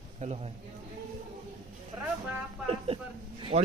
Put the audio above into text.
Hello, hi.